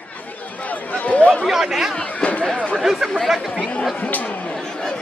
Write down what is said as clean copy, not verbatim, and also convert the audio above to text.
But we are now producing productive people.